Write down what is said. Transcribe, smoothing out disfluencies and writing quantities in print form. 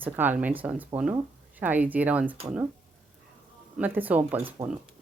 ಕಾಳು ಮೆಣಸು ಒಂದು ಸ್ಪೂನು, ಶಾಯಿ ಜೀರಾ ಒಂದು ಸ್ಪೂನು ಮತ್ತು ಸೋಂಪು ಒಂದು ಸ್ಪೂನು.